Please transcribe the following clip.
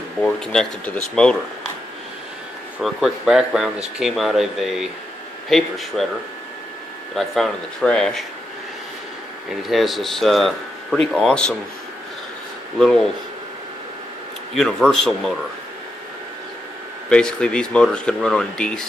Board connected to this motor. For a quick background, this came out of a paper shredder that I found in the trash, and it has this pretty awesome little universal motor. Basically, these motors can run on DC.